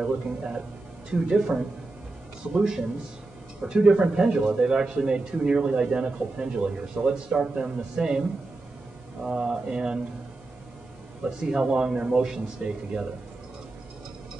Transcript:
Looking at two different solutions, or two different pendula. They've actually made two nearly identical pendula here. So let's start them the same, and let's see how long their motions stay together.